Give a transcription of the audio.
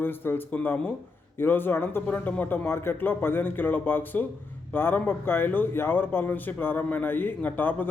గురించి తెలుసుకుందాము. ఈరోజు అనంతపురం టమోటా మార్కెట్లో 15 కిలోల బాక్సు ప్రారంభ కాయలు 50 రూపాయల నుంచి ప్రారంభమైనాయి. ఇంకా టాప్.